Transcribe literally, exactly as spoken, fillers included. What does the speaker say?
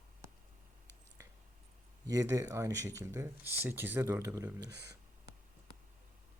yedi aynı şekilde sekizi de dörde bölebiliriz.